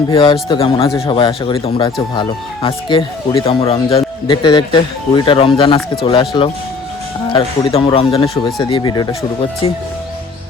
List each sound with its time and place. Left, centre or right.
0.1 s speech: centre